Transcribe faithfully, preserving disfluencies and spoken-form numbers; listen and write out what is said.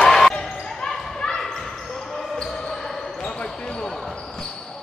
Dawaj, Tymon!